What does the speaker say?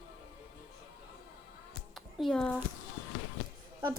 Ya.